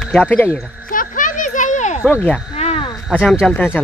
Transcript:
क्या आप ही जाइएगा? सोखा भी जाइए। सो गया? हाँ। अच्छा हम चलते हैं, चल।